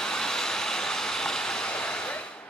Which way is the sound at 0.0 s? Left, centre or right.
Centre.